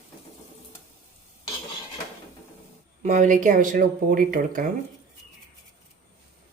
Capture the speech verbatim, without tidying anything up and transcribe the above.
മാവിലേക്ക് ആവശ്യമുള്ള ഉപ്പ് കൂടി ഇട്ട് കൊടുക്കാം.